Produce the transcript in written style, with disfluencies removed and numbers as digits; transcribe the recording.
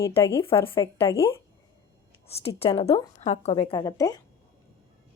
ನೀಟಾಗಿ ಪರ್ಫೆಕ್ಟಾಗಿ ಸ್ಟಿಚ್ ಅನ್ನೋದು ಹಾಕ್ಕೋಬೇಕಾಗತ್ತೆ.